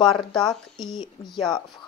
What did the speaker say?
Бардак, и я в.